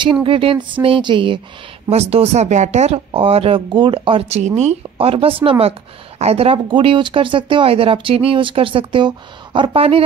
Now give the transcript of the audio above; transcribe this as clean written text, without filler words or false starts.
Ingredients नहीं चाहिए, बस डोसा बैटर और गुड़ और चीनी और बस नमक। आइदर आप गुड़ यूज कर सकते हो, आइदर आप चीनी यूज कर सकते हो और पानी।